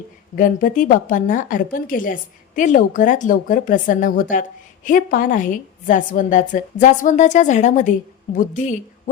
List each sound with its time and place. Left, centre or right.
0.3 s a woman's voice: left